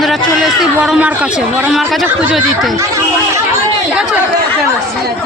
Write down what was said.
চলে এসেছি বড় মার কাছে, বড় মার কাছে পুজো দিতে, ঠিক আছে? চলো।